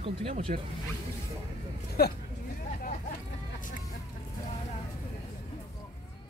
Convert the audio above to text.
Continuiamo.